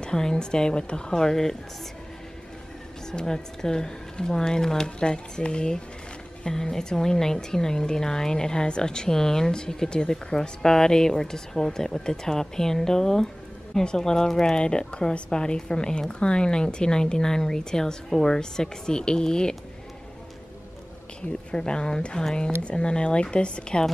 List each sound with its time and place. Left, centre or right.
0.0 s a woman's voice: left
1.2 s speech: centre
3.1 s a woman's voice: left
6.4 s a woman's voice: centre
10.6 s speech: centre
14.6 s a woman's voice: left
21.5 s a woman's voice: left